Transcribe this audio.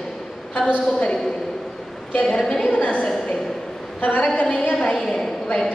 हम उसको खरीदते हैं। क्या घर में नहीं बना सकते? हमारा कन्हैया भाई है, वो बैठा।